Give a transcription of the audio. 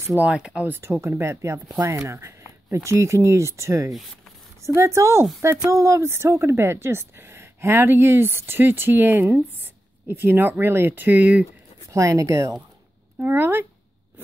Like I was talking about the other planner, but you can use two. So that's all. That's all I was talking about. Just how to use two TNs if you're not really a two planner girl. All right.